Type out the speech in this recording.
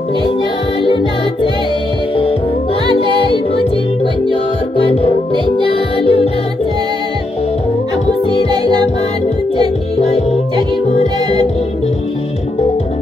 Nenyolunot, ng'o neimuchi konyor kwan nenyolunot, amu sirei kamanutienyi koit chekikuren nini.